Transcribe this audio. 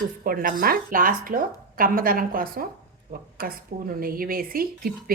చూసుకోండి అమ్మా. లాస్ట్లో కమ్మదనం కోసం ఒక్క స్పూను నెయ్యి వేసి తిప్పి.